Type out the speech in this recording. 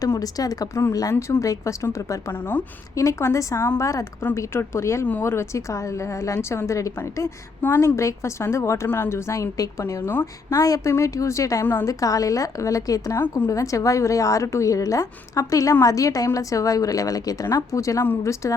முடிச்சுட்டு அதுக்கப்புறம் லஞ்சும் பிரேக்ஃபாஸ்ட்டும் ப்ரிப்பேர் பண்ணணும். இன்றைக்கி வந்து சாம்பார், அதுக்கப்புறம் பீட்ரூட் பொரியல், மோர் வச்சு காலையில் லஞ்சை வந்து ரெடி பண்ணிவிட்டு மார்னிங் பிரேக்ஃபாஸ்ட் வந்து வாட்டர்மெலன் ஜூஸ் தான் இன்டேக் பண்ணியிருந்தோம். நான் எப்போயுமே டியூஸ்டே டைமில் வந்து காலையில் விளக்கேற்றினா கும்பிடுவேன். செவ்வாய் உரை 6 to 7. அப்படி இல்லை மதிய டைமில் செவ்வாய் உரையில் விளக்கேற்றுறேன்னா பூஜைலாம் முடிச்சுட்டு தான்.